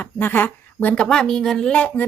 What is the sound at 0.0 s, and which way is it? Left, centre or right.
Speech, left.